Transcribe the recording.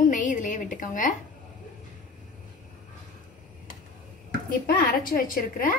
நெய் இதுலேயே விட்டுக்கோங்க. இப்போ அரைச்சி வச்சிருக்கிற